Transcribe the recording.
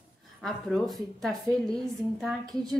A prof tá feliz em estar aqui de